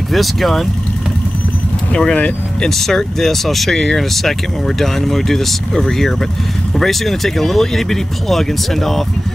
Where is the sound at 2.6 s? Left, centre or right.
Centre.